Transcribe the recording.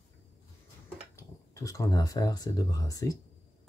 Donc, tout ce qu'on a à faire, c'est de brasser.